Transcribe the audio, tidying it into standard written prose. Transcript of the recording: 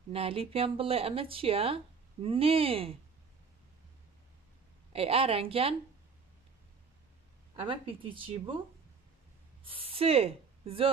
نالی پێم بڵێ ئەمە چییە؟ ن. ئەی ئاران گیان ئەمە پیتی چی بوو؟ س. زۆر.